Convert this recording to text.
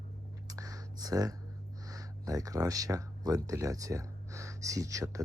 Це найкраща вентиляція. Сітчате.